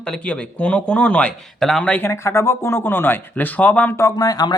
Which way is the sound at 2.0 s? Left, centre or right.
Left.